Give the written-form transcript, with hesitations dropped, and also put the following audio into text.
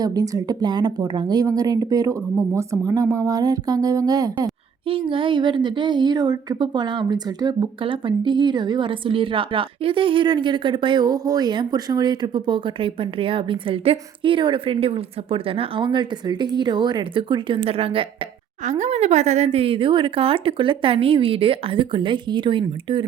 அப்படின்னு சொல்லிட்டு பிளானை போடுறாங்க. இவங்க ரெண்டு பேரும் ரொம்ப மோசமான அம்மாவால இருக்காங்க இவங்க. இங்கே இவர் இருந்துட்டு ஹீரோவோட ட்ரிப்பு போகலாம் அப்படின்னு சொல்லிட்டு புக்கெல்லாம் பண்ணிட்டு ஹீரோவே வர சொல்லிடுறா. இதே ஹீரோயின் கேட்டு கடுப்பாய், ஓஹோ என் புருஷன் ட்ரிப்பு போக ட்ரை பண்ணுறியா அப்படின்னு சொல்லிட்டு ஹீரோவோட ஃப்ரெண்டு இவங்களுக்கு சப்போர்ட் தானே அவங்கள்ட்ட சொல்லிட்டு ஹீரோவை ஒரு இடத்துக்கு கூட்டிகிட்டு வந்துடுறாங்க. அங்கே வந்து பார்த்தா தான் தெரியுது, ஒரு காட்டுக்குள்ளே தனி வீடு, அதுக்குள்ளே ஹீரோயின் மட்டும்.